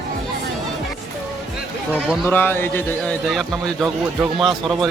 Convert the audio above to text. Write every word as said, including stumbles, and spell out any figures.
তো বন্ধুরা, এই যে জায়গাটার নাম হচ্ছে যোগ যোগমায়া সরোবর।